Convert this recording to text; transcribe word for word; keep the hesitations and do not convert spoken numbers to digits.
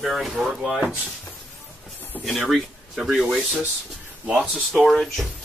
Bearing drawer glides in every, every Oasis. Lots of storage.